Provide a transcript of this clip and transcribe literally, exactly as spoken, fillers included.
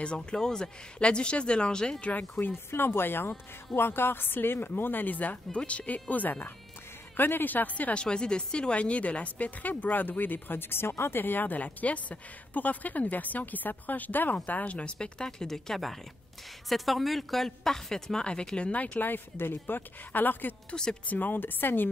Maison close, la Duchesse de Langeais, drag queen flamboyante, ou encore Slim, Mona Lisa, Butch et Hosanna. René Richard Cyr a choisi de s'éloigner de l'aspect très Broadway des productions antérieures de la pièce pour offrir une version qui s'approche davantage d'un spectacle de cabaret. Cette formule colle parfaitement avec le nightlife de l'époque, alors que tout ce petit monde s'animait.